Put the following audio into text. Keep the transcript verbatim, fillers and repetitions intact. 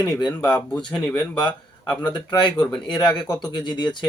নেবেন বা বুঝে নেবেন বা আপনাদের ট্রাই করবেন এর আগে কত কেজি দিয়েছে।